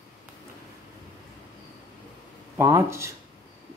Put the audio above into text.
5।